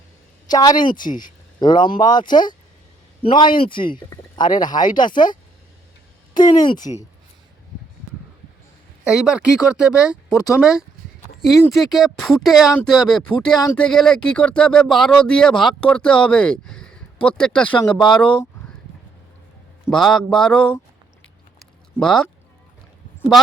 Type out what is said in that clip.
4 ইঞ্চি, লম্বা আছে 9 ইঞ্চি, আর এর হাইট আছে 3 ইঞ্চি। এইবার কি করতে হবে? প্রথমে ইঞ্চিকে ফুটে আনতে হবে। ফুটে আনতে গেলে কি করতে হবে? 12 দিয়ে ভাগ করতে হবে প্রত্যেকটার সঙ্গে। 12 ভাগ 12 ভাগ।